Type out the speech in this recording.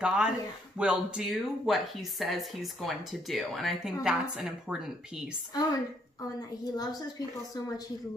God will do what he says he's going to do. And I think that's an important piece. Oh, and that he loves his people so much, he